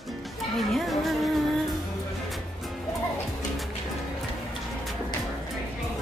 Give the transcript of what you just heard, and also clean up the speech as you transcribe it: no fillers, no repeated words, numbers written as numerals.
Ayan.